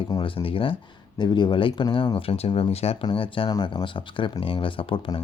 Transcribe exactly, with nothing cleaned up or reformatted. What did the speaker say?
உங்களை சந்திக்கிறேன். இந்த வீடியோவை லைக் பண்ணுங்கள், உங்கள் friends and family share பண்ணுங்கள். சேனல் மறக்காமல் சப்ஸ்கிரைப் பண்ணி எங்களை சப்போர்ட் பண்ணுங்கள்.